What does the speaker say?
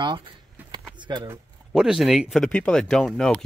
It's got a. What is an for the people that don't know? Can